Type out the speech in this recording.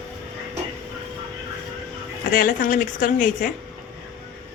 आता याला चांगलं मिक्स करून घ्यायचं आहे.